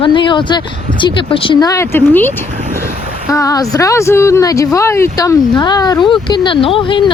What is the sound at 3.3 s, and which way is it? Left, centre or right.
Speech, centre.